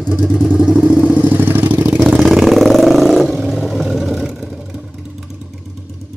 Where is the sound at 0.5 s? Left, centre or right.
Centre.